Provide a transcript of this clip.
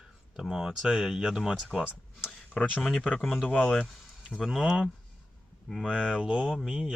Тому це, я думаю, це класно. Коротше, мені порекомендували вино Меломі.